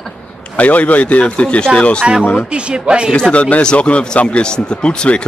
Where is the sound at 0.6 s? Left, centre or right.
Left.